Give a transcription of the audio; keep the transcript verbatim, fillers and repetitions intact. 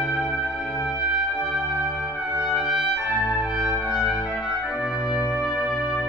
(no speech)